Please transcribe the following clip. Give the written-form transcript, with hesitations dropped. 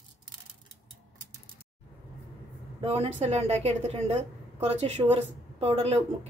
Doughnuts എല്ലാം ഉണ്ടാക്കിയെടുത്തിട്ടുണ്ട്. കുറച്ച് sugar പൗഡറിൽ മുക്കി.